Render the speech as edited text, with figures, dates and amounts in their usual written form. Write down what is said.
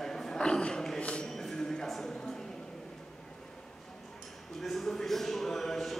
Diclofenac, mefenamic acid. So this is the figure.